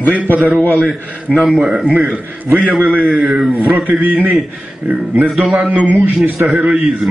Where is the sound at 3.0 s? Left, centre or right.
Centre.